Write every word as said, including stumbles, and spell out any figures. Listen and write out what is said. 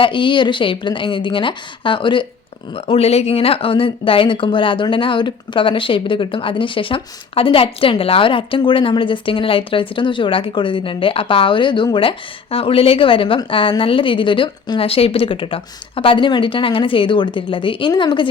ഈ ഒരു ഷേപ്പിൽ ഇതിങ്ങനെ ഒരു ഉള്ളിലേക്ക് ഇങ്ങനെ ഒന്ന് ഇതായി നിൽക്കും പോലെ, അതുകൊണ്ട് തന്നെ ആ ഒരു ഫ്ലവറിന്റെ ഷേപ്പിൽ കിട്ടും. അതിനുശേഷം അതിന്റെ അറ്റം ഉണ്ടല്ലോ, ആ ഒരു അറ്റം കൂടെ നമ്മൾ ജസ്റ്റ് ഇങ്ങനെ ലൈറ്റർ വെച്ചിട്ടൊന്ന് ചൂടാക്കി കൊടുത്തിട്ടുണ്ട്. അപ്പോൾ ആ ഒരു ഇതും കൂടെ ഉള്ളിലേക്ക് വരുമ്പം നല്ല രീതിയിലൊരു ഷേപ്പിൽ കിട്ടും കേട്ടോ. അപ്പോൾ അതിന് വേണ്ടിയിട്ടാണ് അങ്ങനെ ചെയ്ത് കൊടുത്തിട്ടുള്ളത്. ഇനി നമുക്ക്.